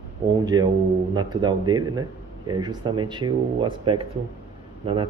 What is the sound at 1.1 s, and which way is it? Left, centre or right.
Speech, centre.